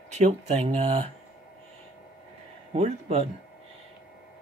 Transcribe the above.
Tilt thing. Where's the button?